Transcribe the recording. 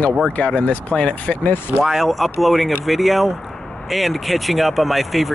A workout in this Planet Fitness while uploading a video and catching up on my favorite.